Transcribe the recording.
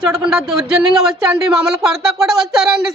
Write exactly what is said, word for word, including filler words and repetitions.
చూడకుండా దౌర్జన్యంగా వచ్చండి, మమ్మల్ని కొడతా కూడా వచ్చారండి.